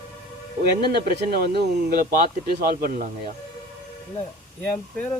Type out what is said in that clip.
எந்தெந்த பிரச்சனை வந்து உங்களை பார்த்துட்டு சால்வ் பண்ணலாங்கய்யா? இல்லை, என் பேர்.